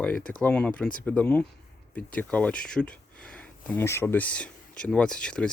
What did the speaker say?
І текла вона, в принципі, давно, підтікала чуть-чуть, тому що десь чи 20, чи 30.